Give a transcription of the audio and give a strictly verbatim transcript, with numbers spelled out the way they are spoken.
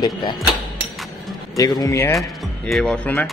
देखते हैं। एक रूम ये है, ये वॉशरूम है।